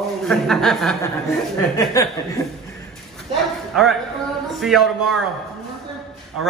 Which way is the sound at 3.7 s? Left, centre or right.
Centre.